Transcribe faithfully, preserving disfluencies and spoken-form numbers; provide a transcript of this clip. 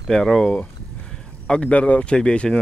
Pero agdar observation.